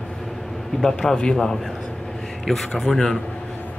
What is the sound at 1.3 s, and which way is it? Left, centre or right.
Speech, centre.